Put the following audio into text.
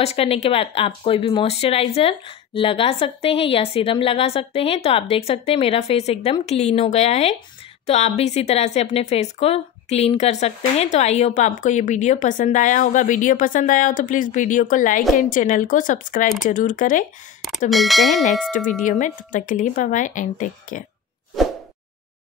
Wash करने के बाद आप कोई भी मॉइस्चराइज़र लगा सकते हैं या सीरम लगा सकते हैं। तो आप देख सकते हैं मेरा फेस एकदम क्लीन हो गया है। तो आप भी इसी तरह से अपने फेस को क्लीन कर सकते हैं। तो I hope आपको ये वीडियो पसंद आया होगा। वीडियो पसंद आया हो तो प्लीज़ वीडियो को like and channel को सब्सक्राइब ज़रूर करें। तो मिलते हैं नेक्स्ट वीडियो में, तब तक के लिए bye bye and take care.